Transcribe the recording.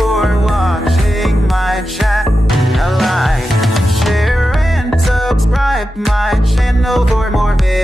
For watching my channel. Like, share and subscribe my channel for more.